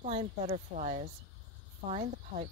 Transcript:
Blind butterflies find the pipe.